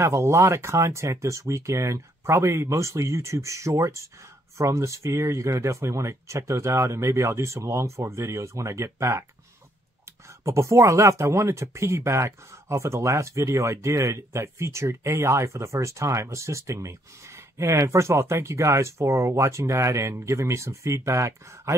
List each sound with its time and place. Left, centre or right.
0.0 s speech: right
10.4 s speech: right